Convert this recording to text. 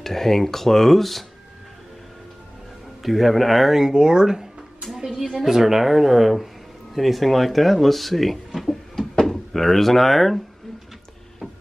To hang clothes. Do you have an ironing board? Is there an iron or anything like that? Let's see. There is an iron.